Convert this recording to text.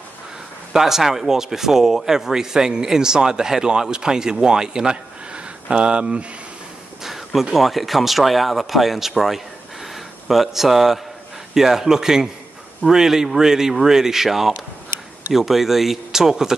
That's how it was before. Everything inside the headlight was painted white, you know. Looked like it come straight out of a pay and spray. But yeah, looking really, really, really sharp. You'll be the talk of the